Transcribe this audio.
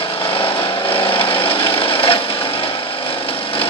(no speech)